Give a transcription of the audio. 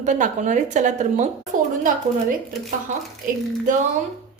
पण दाखवणार आहे. चला तर मग फोडून दाखवणार आहे. तर पहा, एकदम.